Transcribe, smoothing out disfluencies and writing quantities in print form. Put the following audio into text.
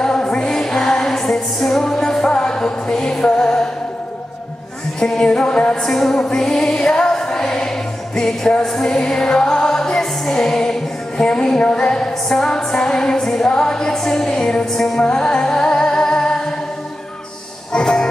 Realize that soon the fog will clear up, and you don't have to be afraid, because we're all the same. And we know that sometimes it all gets a little too much.